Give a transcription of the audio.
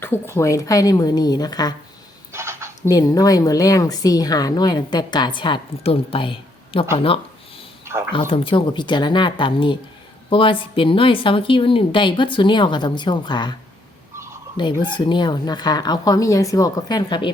ทุกหวยภายในมื้อนี้นะคะ เน้นน้อยมื้อแลง 4 5 น้อยตั้งแต่กาชาดเป็นต้นไปเนาะพ่อเนาะ ครับ เอาท่านผู้ชมก็พิจารณาตามนี้ เพราะว่าสิเป็นน้อยสามัคคีมันนี่ได้เบิดซุแนวค่ะท่านผู้ชมค่ะ ได้เบิดซุแนวนะคะ เอาพ่อมีหยังสิบอกกับแฟนคลับ